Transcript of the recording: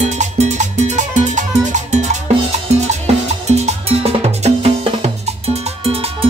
(no speech)